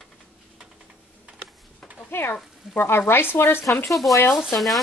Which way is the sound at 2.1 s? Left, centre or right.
Left.